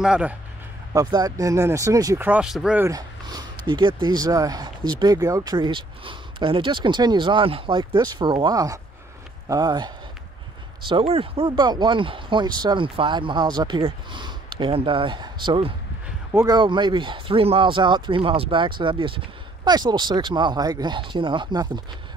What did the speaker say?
Out of that, and then as soon as you cross the road, you get these big oak trees, and it just continues on like this for a while. So we're about 1.75 miles up here, and so we'll go maybe 3 miles out, 3 miles back. So that'd be a nice little 6-mile hike, you know, nothing.